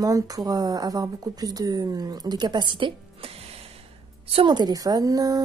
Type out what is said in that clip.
Pour avoir beaucoup plus de capacité sur mon téléphone.